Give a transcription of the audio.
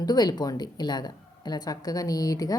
వెళ్ళిపోండి. ఇలాగా ఇలా చక్కగా నీట్గా.